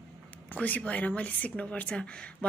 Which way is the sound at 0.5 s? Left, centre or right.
Left.